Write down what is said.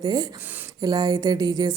ఇలా అయితే డీజే.